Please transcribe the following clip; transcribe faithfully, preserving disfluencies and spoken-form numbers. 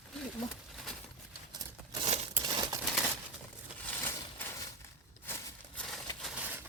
อีกบ่